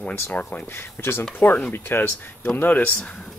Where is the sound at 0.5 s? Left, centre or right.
Left.